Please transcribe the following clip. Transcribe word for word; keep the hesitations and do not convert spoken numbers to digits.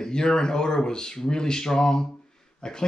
The urine odor was really strong. I cleaned